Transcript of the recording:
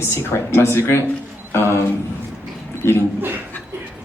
Secret. My secret? Eating.